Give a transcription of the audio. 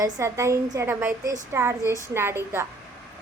సతాయించడం అయితే స్టార్ట్ చేసినాడు ఇక.